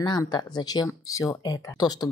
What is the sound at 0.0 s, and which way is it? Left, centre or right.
A woman's voice, centre.